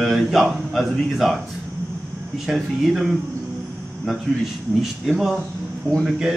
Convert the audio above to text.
Ja, also wie gesagt, ich helfe jedem, natürlich nicht immer ohne Geld.